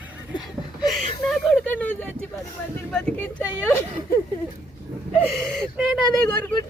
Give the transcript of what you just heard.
నా కొడుకు నువ్వు చచ్చి 10 మందిని బతికించయ్యా. నేను అదే కోరుకుంటున్నాను.